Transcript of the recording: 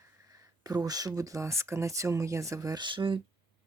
Прошу, будь ласка, на цьому я завершую.